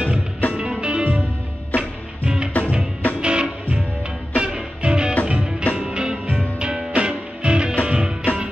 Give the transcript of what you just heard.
(no speech)